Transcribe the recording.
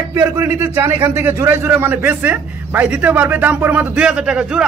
এক পেয়ার করে নিতে চান এখান থেকে জোড়ায় জোড়ায় মানে বেছে ভাই দিতে পারবে, দাম পড়বে মাত্র 2000 টাকা জোড়া।